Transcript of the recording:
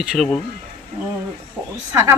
ছিল বলুন। শাঁখা।